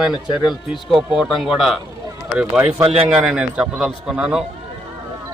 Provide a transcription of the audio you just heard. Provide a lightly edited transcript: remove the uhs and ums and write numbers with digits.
చర్యలు తీసుకోకపోవటం కూడా మరి వైఫల్యంగానే నేను చెప్పదలుచుకున్నాను.